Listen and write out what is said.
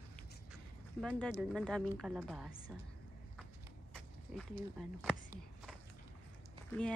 Banda dun, madaming kalabasa. Ito yung ano kasi. Yeah.